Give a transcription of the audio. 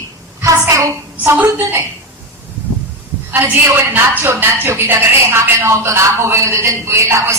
ખાસ કઈ સમૃદ્ધ નહીં. અને જે હોય નાથ્યો નાથ્યો કીધા કરે, સામે નો આવતો ને આખો વયો જશે ને એટલા કોઈ.